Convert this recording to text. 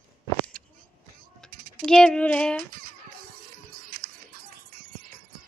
Gel buraya.